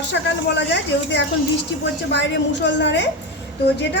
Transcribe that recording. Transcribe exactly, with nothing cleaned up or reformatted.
বর্ষাকাল বলা যায়, যেহেতু এখন বৃষ্টি পড়ছে বাইরে মুষলধারে। তো যেটা।